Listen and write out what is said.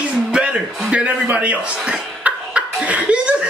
He's better than everybody else. He just